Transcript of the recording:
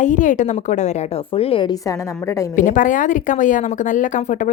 ധൈര്യമായിട്ട് നമുക്കിവിടെ വരാം കേട്ടോ. ഫുൾ ലേഡീസാണ് നമ്മുടെ ടൈമിൽ. പിന്നെ പറയാതിരിക്കാൻ വയ്യ, നമുക്ക് നല്ല കംഫർട്ടബിൾ.